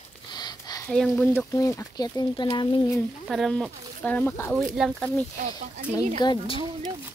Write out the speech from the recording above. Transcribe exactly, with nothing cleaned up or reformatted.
Ayang bundok na yun, akyatin pa namin yun para ma- para makauwi lang kami. My God.